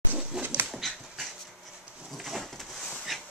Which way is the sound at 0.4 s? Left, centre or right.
Right.